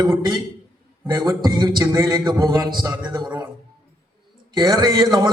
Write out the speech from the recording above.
കുട്ടി നെഗറ്റീവ് ചിന്തയിലേക്ക് പോകാൻ സാധ്യത കുറവാണ്. കെയർ ചെയ്യുക നമ്മൾ.